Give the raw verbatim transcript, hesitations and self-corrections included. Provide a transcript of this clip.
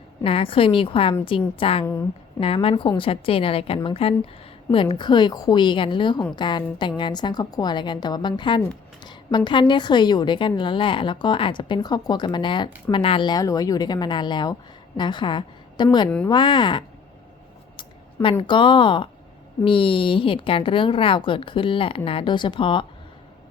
นะเคยมีความจริงจังนะมั่นคงชัดเจนอะไรกัน บางท่านเหมือนเคยคุยกันเรื่องของการแต่งงานสร้างครอบครัวอะไรกัน แต่ว่าบางท่าน บางท่านเนี่ยเคยอยู่ด้วยกันแล้วแหละ แล้วก็อาจจะเป็นครอบครัวกันมาแน่มานานแล้ว หรือว่าอยู่ด้วยกันมานานแล้วนะคะแต่เหมือนว่า มันก็มีเหตุการณ์เรื่องราวเกิดขึ้นแหละนะ โดยเฉพาะ